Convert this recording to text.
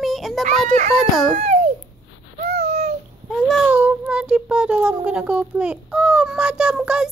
Me in the muddy puddle. Hello, muddy puddle. I'm gonna go play. Oh, Madame.